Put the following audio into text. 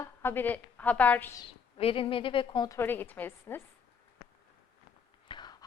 Haber verilmeli ve kontrole gitmelisiniz.